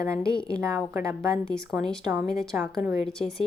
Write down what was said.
కదండి, ఇలా ఒక డబ్బాని తీసుకొని స్టవ్ మీద చాకును వేడి చేసి.